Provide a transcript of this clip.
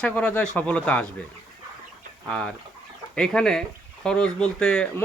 আশা করা যায় সফলতা আসবে। আর এখানে খরচ বলতে।